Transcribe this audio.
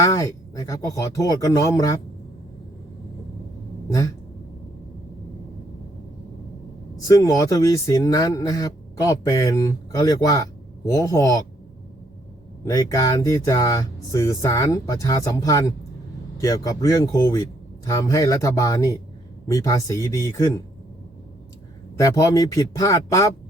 นะครับ ก็ขอโทษก็น้อมรับ นะ ซึ่งหมอทวีสินนั้นนะครับ ก็เป็นก็เรียกว่าหัวหอก ในการที่จะสื่อสารประชาสัมพันธ์ เกี่ยวกับเรื่องโควิดทำให้รัฐบาลนี่มีภาษีดีขึ้น แต่พอมีผิดพลาดปั๊บ